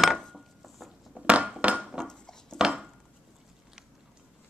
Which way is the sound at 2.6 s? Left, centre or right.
Centre.